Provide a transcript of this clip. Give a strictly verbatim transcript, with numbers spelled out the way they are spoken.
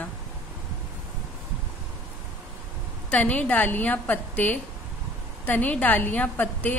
तने डालियाँ पत्ते, तने डालियाँ पत्ते।